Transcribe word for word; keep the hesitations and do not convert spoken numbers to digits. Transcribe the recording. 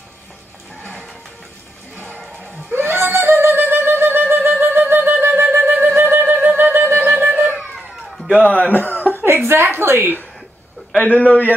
Gone. Exactly! I didn't know you had.